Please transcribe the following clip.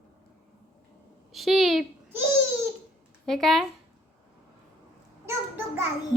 Ship. हे काय?